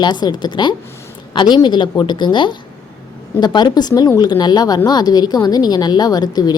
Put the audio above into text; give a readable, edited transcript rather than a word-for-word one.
Class எடுத்துக்கிறேன். அதையும் இதில் போட்டுக்குங்க. இந்த பருப்பு ஸ்மெல் உங்களுக்கு நல்லா வரணும். அது வரைக்கும் வந்து நீங்கள் நல்லா வறுத்து விடுங்க.